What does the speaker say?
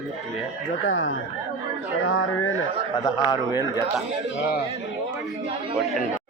జత 16,000. 16,000 జత. ఒకటండి.